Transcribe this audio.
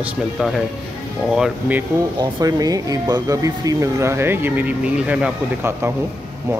मिलता है। और मेरे को ऑफ़र में एक बर्गर भी फ्री मिल रहा है। ये मेरी मील है, मैं आपको दिखाता हूँ।